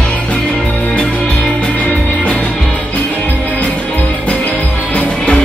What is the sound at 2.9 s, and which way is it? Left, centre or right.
Music, left.